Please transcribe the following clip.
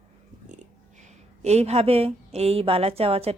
এইভাবে এই বালাচাও আচার।